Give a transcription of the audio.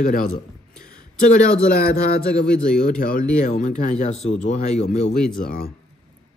这个料子呢，它这个位置有一条裂，我们看一下手镯还有没有位置啊？